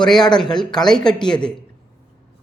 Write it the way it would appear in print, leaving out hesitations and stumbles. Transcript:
உரையாடல்கள் களை கட்டியது.